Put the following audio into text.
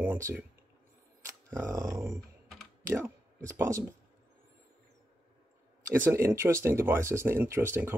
Want to. Yeah, it's possible. It's an interesting device. It's an interesting